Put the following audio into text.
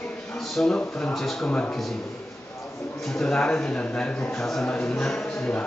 Sono Francesco Marchesini, titolare dell'albergo Casa Marina Loano.